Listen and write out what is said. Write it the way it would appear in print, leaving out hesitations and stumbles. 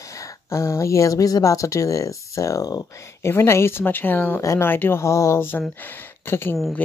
Yes, we're about to do this. So if you're not used to my channel, I know I do hauls and cooking.